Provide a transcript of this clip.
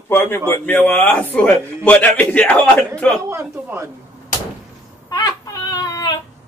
For me, but mi a one asshole. But that mean I want to. I want to, man.